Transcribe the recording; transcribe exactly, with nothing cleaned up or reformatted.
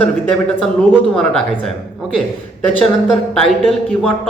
विद्यापीठाचा लोगो तुम्हाला टाकायचा आहे. ओके, त्याच्यानंतर टायटल किंवा.